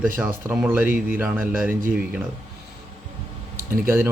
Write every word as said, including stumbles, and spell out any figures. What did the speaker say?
ശാസ്ത്രമുള്ള രീതിയിലാണ് എല്ലാവരും ജീവിക്കുന്നത്. എനിക്കതിനോട്.